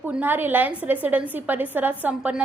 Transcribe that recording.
पुन्हा Reliance residency परिसरात संपन्न.